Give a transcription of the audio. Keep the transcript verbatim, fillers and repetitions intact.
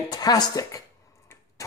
Fantastic.